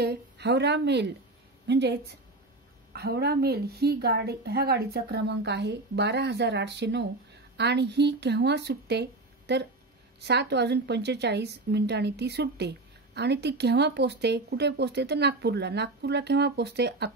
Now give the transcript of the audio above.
Howrah mail म्हणजेच Howrah mail ही गाडी, ह्या गाडीचा क्रमांक आहे 12809 आणि ही केव्हा सुटते तर 7 वाजून 45 मिनिटांनी ती सुटते. आणि ती केव्हा पोचते, कुठे पोचते तर नागपूरला. नागपूरला केव्हा पोचते?